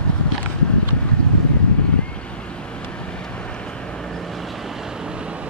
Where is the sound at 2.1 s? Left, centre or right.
Centre.